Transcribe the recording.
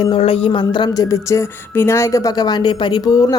എന്നുള്ള ഈ മന്ത്രം ജപിച്ച് വിനായക ഭഗവാന്റെ പരിപൂർണ.